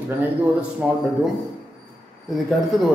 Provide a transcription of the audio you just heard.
இது ஒரு small bedroom. இதுக்கு அடுத்தது.